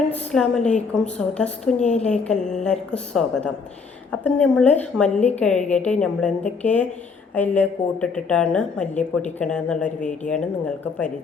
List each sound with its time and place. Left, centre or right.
0.1 s a woman's voice: centre
1.8 s a woman's voice: left
2.0 s a woman's voice: centre